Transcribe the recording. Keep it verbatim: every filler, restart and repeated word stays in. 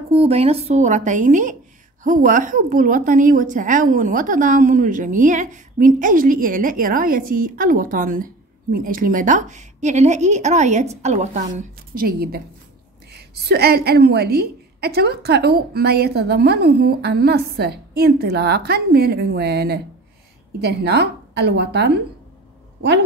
بين الصورتين هو حب الوطن وتعاون وتضامن الجميع من أجل إعلاء راية الوطن. من أجل ماذا؟ إعلاء راية الوطن. جيد. السؤال الموالي: أتوقع ما يتضمنه النص انطلاقا من العنوان. إذا هنا الوطن.